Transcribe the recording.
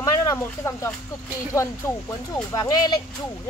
Mai nó là một cái dòng chó cực kỳ thuần chủ, cuốn chủ và nghe lệnh chủ.